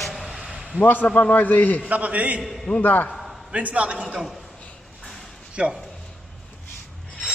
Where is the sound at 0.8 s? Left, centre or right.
Left.